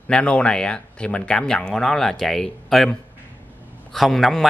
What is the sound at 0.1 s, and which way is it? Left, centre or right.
Speech, centre.